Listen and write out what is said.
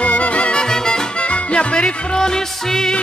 Μια περιφρόνηση.